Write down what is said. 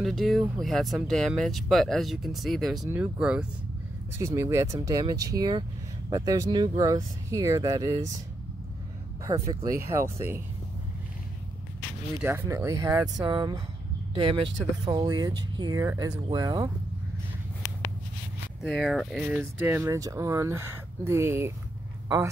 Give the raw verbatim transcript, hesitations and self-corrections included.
To do. We had some damage, but as you can see, there's new growth. Excuse me, we had some damage here, but there's new growth here that is perfectly healthy. We definitely had some damage to the foliage here as well. There is damage on the